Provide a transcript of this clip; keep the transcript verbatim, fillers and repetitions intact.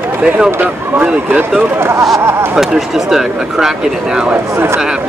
They held up really good though, but there's just a, a crack in it now, and since I have